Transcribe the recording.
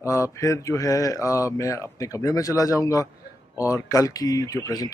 फिर जो है मैं अपने कमरे में चला जाऊंगा और कल की जो प्रेजेंटेशन।